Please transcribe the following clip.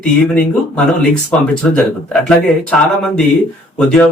Evening మనం links పంపించడం జరుగుతుంది. అట్లాగే చాలా మంది ఉద్యోగ